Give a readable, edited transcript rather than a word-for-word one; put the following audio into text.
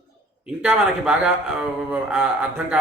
ఇంకా మనకి బాగా అర్థం.